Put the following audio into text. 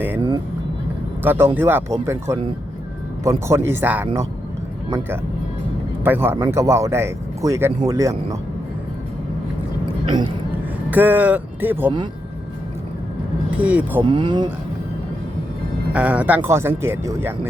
ร ก็ตรงที่ว่าผมเป็นคนอีสานเนาะ มันก็ไปฮอดมันก็เว้าได้ คุยกันฮู้เรื่องเนาะ คือที่ผมตั้งข้อสังเกตอยู่อย่างหนึ่ง